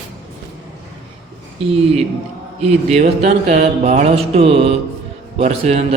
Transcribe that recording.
ಈ ದೇವಸ್ಥಾನಕ್ಕೆ ಬಹಳಷ್ಟು ವರ್ಷದಿಂದ.